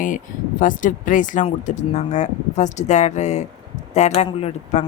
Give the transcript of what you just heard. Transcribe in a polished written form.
First ப்ரைஸ்லாம் கொடுத்துட்டு இருந்தாங்க. ஃபஸ்ட்டு தேர்ட் ரேங்க்கில் எடுப்பாங்க.